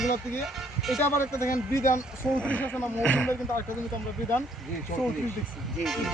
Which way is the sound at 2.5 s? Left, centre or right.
Left.